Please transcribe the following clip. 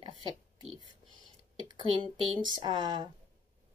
Effective. It contains